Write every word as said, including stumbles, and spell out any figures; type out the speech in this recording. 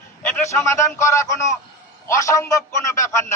এটা সমাধান করা কোনো অসম্ভব কোনো ব্যাপার না।